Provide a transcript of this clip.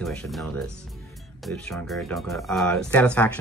I should know this. Live Stronger, Don't Go, Satisfaction.